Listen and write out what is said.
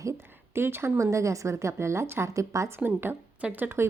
तीळ छान मंद गॅसवरती आपल्याला 4 ते 5 मिनटं चटचट होई.